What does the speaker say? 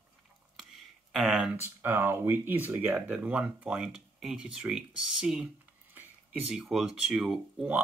And we easily get that 1.83 C is equal to